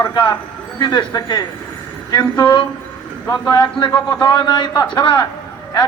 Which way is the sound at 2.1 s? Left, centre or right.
Left.